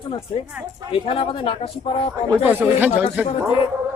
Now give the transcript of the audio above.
আছে এখানে আমাদের নাকাশিপাড়া পঞ্চায়েতের নাকাশিপাড়া যে।